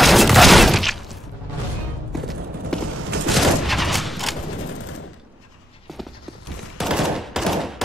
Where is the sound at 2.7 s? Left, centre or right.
Centre.